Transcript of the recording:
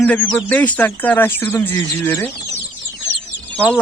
De bir 5 dakika araştırdım civcivleri. Vallahi.